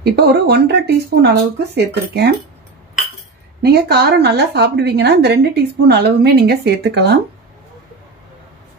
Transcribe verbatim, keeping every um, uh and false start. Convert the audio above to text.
இப்போ ஒரு ஒன்றரை டீஸ்பூன் அளவுக்கு சேர்த்துருக்கேன். நீங்கள் காரம் நல்லா சாப்பிடுவீங்கன்னா இந்த ரெண்டு டீஸ்பூன் அளவுமே நீங்கள் சேர்த்துக்கலாம்.